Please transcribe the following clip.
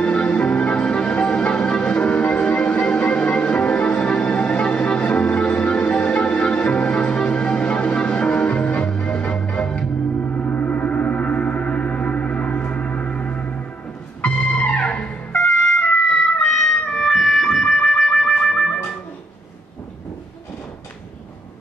(no speech)